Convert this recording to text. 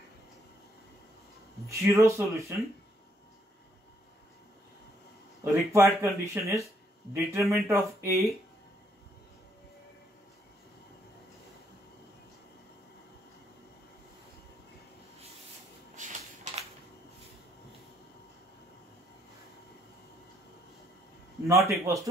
Zero solution. Required condition is determinant of A not equals to